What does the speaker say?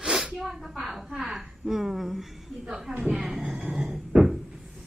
ที่วางกระเป๋าค่ะ อืม มีโต๊ะทำงาน